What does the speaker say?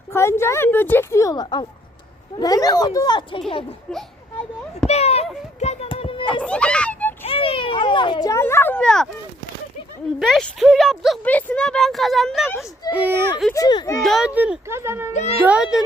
Karıncaya böcek diyorlar. Al. Beni oduna çekelim. Hadi. Ve kazananımız. Evet. Allah canı almıyor. 5 tur yaptık. Birisine ben kazandım. Üçü, dördün, Kazananımız. dördün.